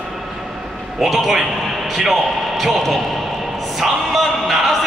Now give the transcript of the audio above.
おととい、昨日、今日と3万7000。